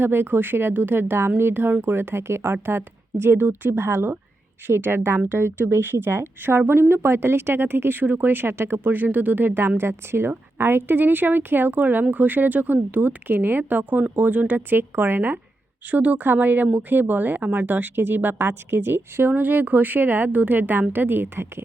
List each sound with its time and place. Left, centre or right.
0.0 s speech: right